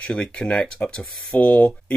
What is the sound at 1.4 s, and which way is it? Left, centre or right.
Speech, left.